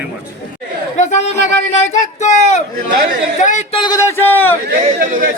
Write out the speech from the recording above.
ప్రసాద్ గారి నాయకత్వం! జై తెలుగుదేశం!